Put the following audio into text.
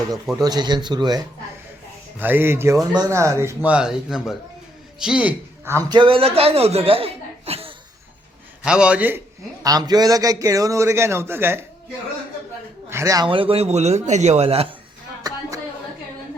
Photo session सुरू आहे. भाई, जेवण बघ ना रेशमा, एक नंबर. शी, आमच्या वेळेला काय नव्हतं काय? हा भाऊजी, आमच्या वेळेला काय केळवण वगैरे काय नव्हतं काय? अरे, आम्हाला कोणी बोलतच नाही जेवायला.